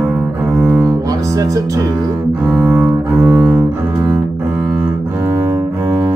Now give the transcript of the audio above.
A lot of sets of two.